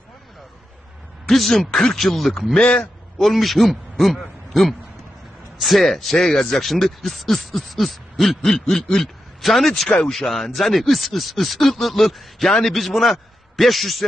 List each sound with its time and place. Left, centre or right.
1.2 s speech: centre
2.0 s speech: centre
2.6 s a man's voice: left
3.2 s speech: centre
5.6 s speech: centre
9.8 s speech: centre
10.1 s a man's voice: centre